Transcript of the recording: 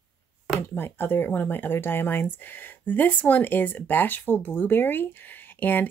And one of my other diamines. This one is Bashful Blueberry, and